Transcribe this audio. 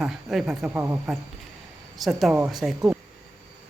ค่ะเอ้ยผัดกะเพราผัด สตอใส่กุ้ง